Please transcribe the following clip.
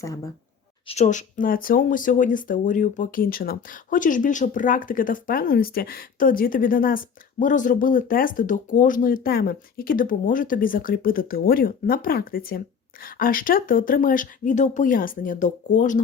Себе. Що ж, на цьому сьогодні з теорією покінчено. Хочеш більше практики та впевненості? Тоді тобі до нас. Ми розробили тести до кожної теми, які допоможуть тобі закріпити теорію на практиці. А ще ти отримаєш відеопояснення до кожного.